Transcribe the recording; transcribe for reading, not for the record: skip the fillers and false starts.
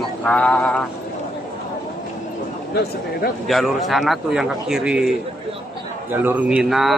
Mekah. Jalur sana tuh yang ke kiri, jalur Mina.